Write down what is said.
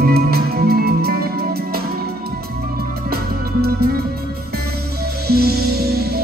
(no speech)